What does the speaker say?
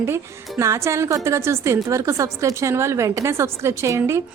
నా ఛానల్ కొత్తగా చూస్తే ఇంతవరకు సబ్స్క్రైబ్ చేయని వాళ్ళు వెంటనే సబ్స్క్రైబ్ చేయండి.